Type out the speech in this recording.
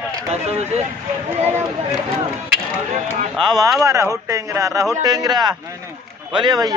आवा आवा रहो टेंगरा, रहो टेंगरा। बोलिए भैया।